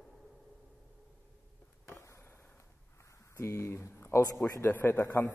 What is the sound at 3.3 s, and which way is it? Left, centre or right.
A man's voice, left.